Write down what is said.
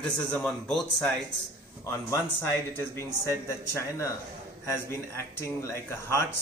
Criticism on both sides. On one side, it is being said that China has been acting like a hard